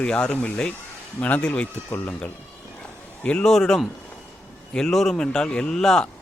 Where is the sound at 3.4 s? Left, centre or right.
Centre.